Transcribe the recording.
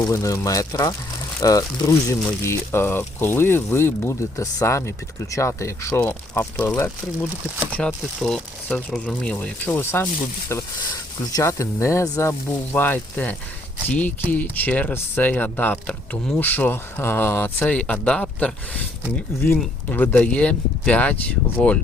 Метра. Друзі мої, коли ви будете самі підключати, якщо автоелектрик буде підключати, то це зрозуміло. Якщо ви самі будете включати, не забувайте тільки через цей адаптер, тому що цей адаптер, він видає 5 вольт.